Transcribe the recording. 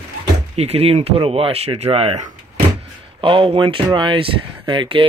You could even put a washer dryer. All winterized, okay.